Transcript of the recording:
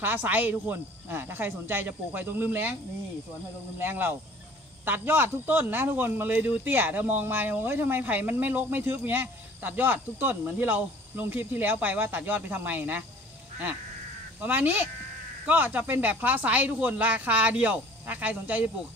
คละไซส์ทุกคนถ้าใครสนใจจะปลูกไผ่ตรงลืมแล้งนี่สวนไผ่ตรงลืมแล้งเรา ตัดยอดทุกต้นนะทุกคนมาเลยดูเตี้ยถ้ามองมาเนี่ยเฮ้ยทำไมไผ่มันไม่รกไม่ทึบเงี้ยตัดยอดทุกต้นเหมือนที่เราลงคลิปที่แล้วไปว่าตัดยอดไปทำไมนะ ประมาณนี้ ก็จะเป็นแบบคละไซส์ทุกคนราคาเดียว ถ้าใครสนใจจะปลูก